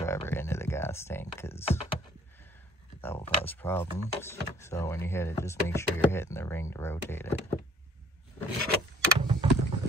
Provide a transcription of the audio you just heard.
Driver into the gas tank, because that will cause problems. So when you hit it, just make sure you're hitting the ring to rotate it.